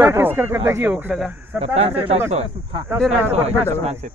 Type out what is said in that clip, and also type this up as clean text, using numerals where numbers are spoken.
کارکردګي وکړله. کپتان صاحب، تاسو ډېره.